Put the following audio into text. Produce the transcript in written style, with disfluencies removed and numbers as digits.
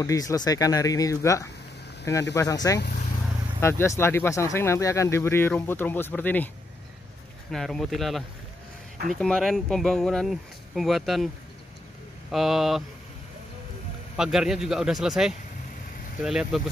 Diselesaikan hari ini juga dengan dipasang seng. Selanjutnya setelah dipasang seng nanti akan diberi rumput-rumput seperti ini. Nah, rumput ilalang. Ini kemarin pembuatan pagarnya juga udah selesai. Kita lihat bagus.